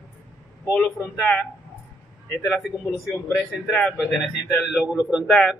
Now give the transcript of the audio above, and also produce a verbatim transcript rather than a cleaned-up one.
Polo frontal. Esta es la circunvolución precentral perteneciente al lóbulo frontal.